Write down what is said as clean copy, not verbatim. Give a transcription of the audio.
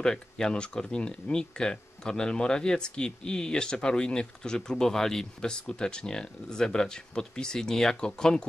Janusz Korwin-Mikke, Kornel Morawiecki i jeszcze paru innych, którzy próbowali bezskutecznie zebrać podpisy i niejako